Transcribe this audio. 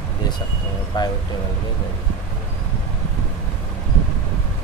दे सकते हैं pivot table के ज़रिए।